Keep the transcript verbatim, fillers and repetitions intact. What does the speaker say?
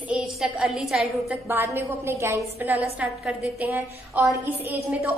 As तक, early childhood तक, बाद में वो अपने गैंग्स बनाना स्टार्ट कर देते हैं और इस एज में तो।